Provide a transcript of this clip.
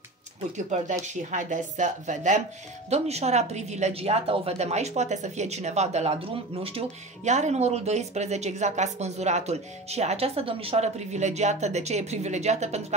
Cu Cupid Deck și haide să vedem. Domnișoara privilegiată, o vedem aici, poate să fie cineva de la drum, nu știu. Ea are numărul 12, exact ca spânzuratul. Și această domnișoară privilegiată, de ce e privilegiată? Pentru că